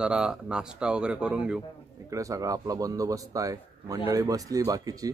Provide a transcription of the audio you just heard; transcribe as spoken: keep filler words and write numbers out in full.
जरा नाश्ता वगैरे करून घेऊ. इकडे सगळा आपला बंदोबस्त आहे. मंडळी बसली बाकीची.